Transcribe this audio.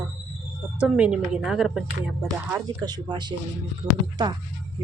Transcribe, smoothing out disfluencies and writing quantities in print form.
ಮತ್ತೊಮ್ಮೆ ನಿಮಗೆ ನಾಗರ ಪಂಚಮಿ ಹಬ್ಬದ ಹಾರ್ದಿಕ ಶುಭಾಶಯಗಳನ್ನು ಕೋರುತ್ತಾ.